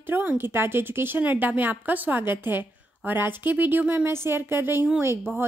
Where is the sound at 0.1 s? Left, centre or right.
Right.